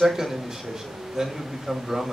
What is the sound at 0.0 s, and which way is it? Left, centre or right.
A man's voice, centre.